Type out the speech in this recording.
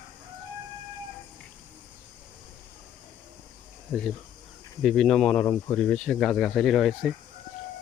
এই যে বিভিন্ন মনোরম পরিবেশে গাছগাছালি রয়েছে।